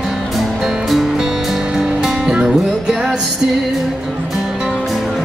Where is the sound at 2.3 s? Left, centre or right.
Centre.